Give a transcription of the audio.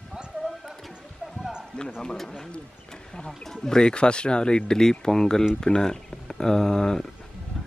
Breakfast രാവിലെ ഇഡ്ഡലി, പൊങ്കൽ, പിന്നെ.